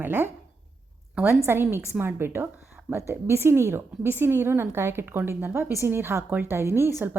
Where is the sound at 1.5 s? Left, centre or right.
Right.